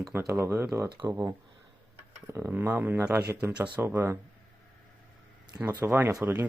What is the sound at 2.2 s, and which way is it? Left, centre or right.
Speech, right.